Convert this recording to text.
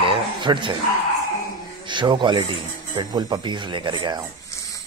फिर से show quality pitbull puppies लेकर के आया हूँ।